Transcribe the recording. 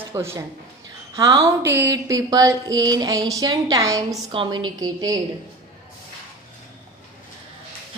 Question. How did people in ancient times communicated?